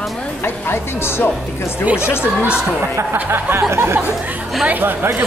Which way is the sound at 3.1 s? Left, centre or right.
Right.